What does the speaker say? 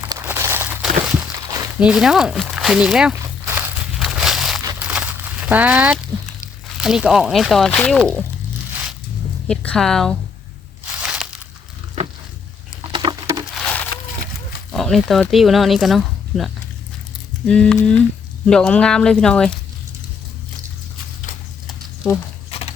นี่พี่น้องเห็นอีกแล้ว ปาด อันนี้ก็ออกในตอติ้ว เห็ดขาว ออกในตอติ้วเนาะนี่ก็เนาะน่ะ ดอกงามๆเลยพี่น้องเอ้ย โอ้